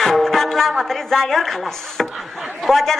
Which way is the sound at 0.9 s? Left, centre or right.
Centre.